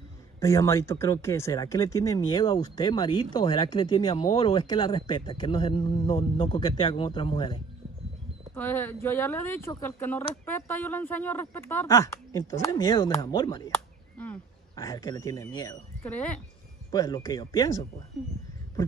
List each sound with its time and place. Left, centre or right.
0.4 s speech: centre
8.5 s speech: centre
14.1 s speech: centre
18.1 s speech: centre